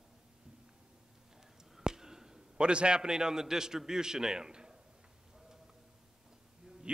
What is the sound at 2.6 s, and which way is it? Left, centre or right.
A man's voice, right.